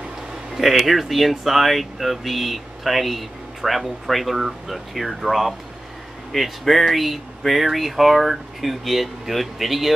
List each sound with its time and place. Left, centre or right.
0.6 s speech: centre